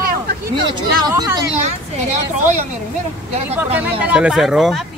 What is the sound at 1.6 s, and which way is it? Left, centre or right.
Speech, right.